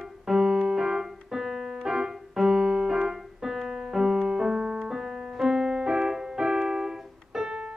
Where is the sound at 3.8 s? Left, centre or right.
Centre.